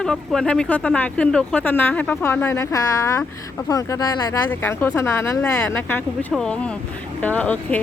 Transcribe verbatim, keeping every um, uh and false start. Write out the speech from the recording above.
รบกวนถ้ามีโฆษณาขึ้นดูโฆษณาให้ป้าพรหน่อยนะคะป้าพรก็ได้รายได้จากการโฆษณานั่นแหละนะคะ คุณผู้ชมก็โอเค